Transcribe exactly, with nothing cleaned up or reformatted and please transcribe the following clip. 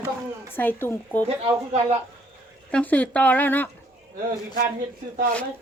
ใส่ตุ่มกบ เฮ็ดเอาคือกันละ ต้องซื้อต่อแล้วเนาะ เออขี้คร้านเฮ็ดซื้อต่อเลย